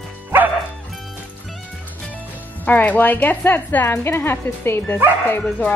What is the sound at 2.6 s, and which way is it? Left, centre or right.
A woman's voice, left.